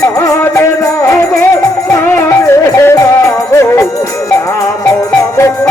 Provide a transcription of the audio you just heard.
Hare Ram Hare Ram Ram Ram.